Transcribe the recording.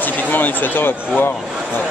Typiquement, un utilisateur va pouvoir